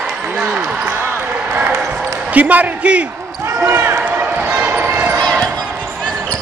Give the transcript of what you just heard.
Keep him out of the key.